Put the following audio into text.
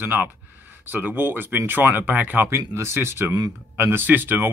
Up. So the water's been trying to back up into the system, and the system,